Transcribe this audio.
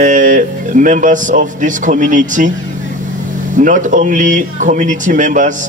Members of this community, not only community members.